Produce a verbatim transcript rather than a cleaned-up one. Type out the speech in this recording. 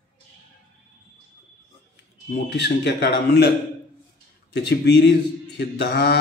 मोठी संख्या काढा म्हणलं, त्याची बेरीज हे दहा.